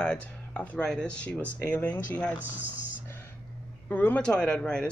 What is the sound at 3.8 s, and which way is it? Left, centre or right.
Speech, left.